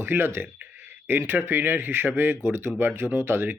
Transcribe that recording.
মহিলাদের এন্টারপ্রেনার হিসাবে গড়ে তুলবার জন্য তাদের।